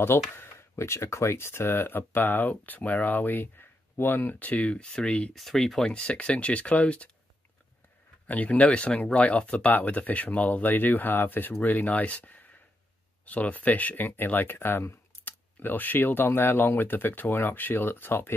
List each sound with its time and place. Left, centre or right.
0.4 s speech: left; by 5.3 s centre
5.3 s speech: centre
8.3 s speech: left